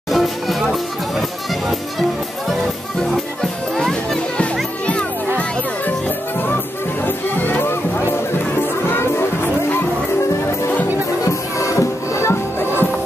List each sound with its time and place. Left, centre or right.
0.1 s music: centre
1.7 s music: centre
3.7 s music: centre
7.1 s music: left
11.2 s music: left